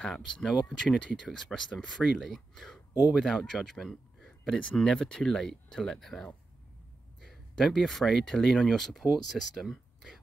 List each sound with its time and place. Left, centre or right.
0.1 s speech: centre
4.6 s speech: left; by 9.0 s centre
9.3 s a sound: centre